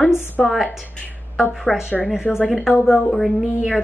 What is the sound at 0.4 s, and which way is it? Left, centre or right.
Speech, centre.